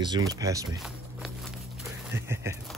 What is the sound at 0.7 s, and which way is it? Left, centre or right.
Walk, centre.